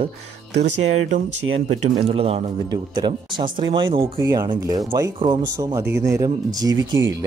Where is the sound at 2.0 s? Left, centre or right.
Right.